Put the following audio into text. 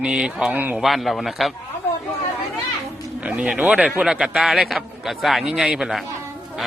ณีของหมู่บ้านเรานะครับ อันนี้โอ้ได้พูดละกะตาเลยครับกะซ่าใหญ่ๆพุ่นละ